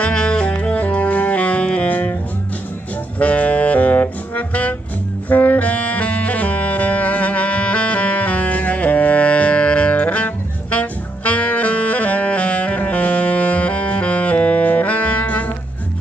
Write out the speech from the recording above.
(no speech)